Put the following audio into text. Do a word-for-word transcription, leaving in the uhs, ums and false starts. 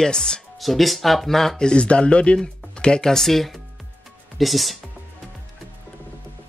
Yes. So this app now is, is downloading. Okay, you can see this is